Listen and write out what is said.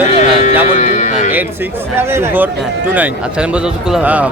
22862429। আচ্ছা, নম্বর যোগাযোগ করলে হবে। হ্যাঁ।